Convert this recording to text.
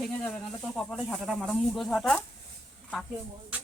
ভেঙে যাবে, নাহলে তোর কপালে ঝাঁটাটা মারা, মুড়ো ঝাঁটা কাকে বলবে।